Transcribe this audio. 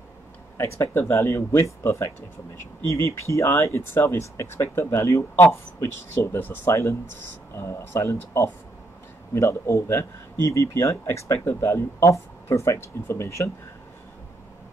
Expected value with perfect information. EVPI itself is expected value of, which, so there's a silent off without the O there. EVPI, expected value of perfect information.